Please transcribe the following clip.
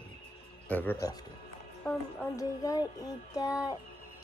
Ever after. Are they gonna eat that?